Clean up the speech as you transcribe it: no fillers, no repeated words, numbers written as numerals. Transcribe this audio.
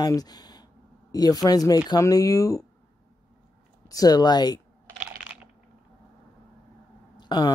Your friends may come to you to like,